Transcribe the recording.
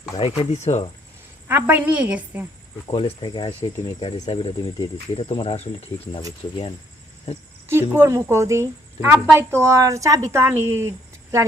রাইখে দিছ? আব্বাই নিয়ে গেছে। কলেজ থেকে আসে তুমি গাড়ির চাবিটা তুমি দিয়ে দিছো, এটা তোমার আসলে ঠিক না, বুঝছো জ্ঞান? কি করবো কৌদি, আব্বাই তো আর চাবি তো আমি গাড়ি।